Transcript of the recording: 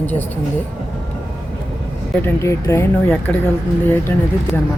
చేస్తుంది. ఏంటంటే ట్రైన్ ఎక్కడికి వెళ్తుంది ఏంటనేది అనమాట.